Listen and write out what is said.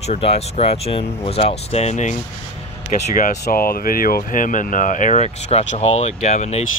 Or die scratching was outstanding. Guess you guys saw the video of him and Eric Scratchaholic, Gavin Nation.